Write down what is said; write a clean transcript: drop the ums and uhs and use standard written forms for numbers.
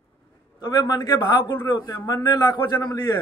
तो वे मन के भाव खुल रहे होते हैं। मन ने लाखों जन्म लिए।